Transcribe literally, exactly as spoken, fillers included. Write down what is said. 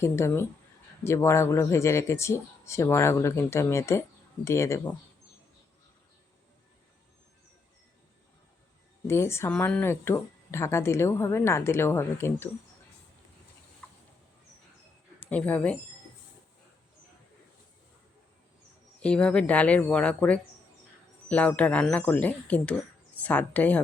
কিন্তু আমি যে বড়াগুলো ভেজে রেখেছি সে বড়াগুলো কিন্তু আমি এতে দিয়ে দেব। দিয়ে সামান্য একটু ঢাকা দিলেও হবে, না দিলেও হবে কিন্তু। এইভাবে এইভাবে ডালের বড়া করে লাউটা রান্না করলে কিন্তু স্বাদটাই হবে।